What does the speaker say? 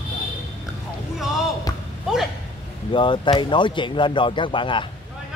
GT nói chuyện lên rồi các bạn à.